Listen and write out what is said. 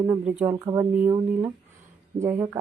জন্য জলখাবার নিয়েও নিলাম। যাই হোক।